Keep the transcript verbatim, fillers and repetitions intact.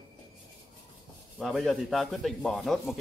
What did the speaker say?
Và bây giờ thì ta quyết định bỏ nốt một cái.